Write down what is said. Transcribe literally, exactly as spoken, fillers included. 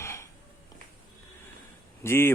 जी।